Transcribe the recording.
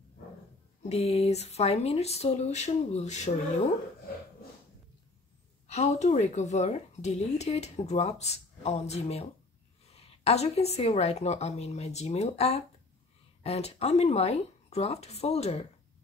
This 5-minute solution will show you how to recover deleted drafts on Gmail. As you can see right now, I'm in my Gmail app and I'm in my draft folder.